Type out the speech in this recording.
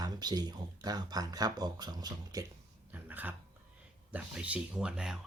3 4 6 9 ผ่านครับออก 2 2 7 นั่นนะครับ ดับไป 4 งวดแล้ว